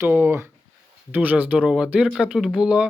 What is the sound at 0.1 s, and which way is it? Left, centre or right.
Speech, right.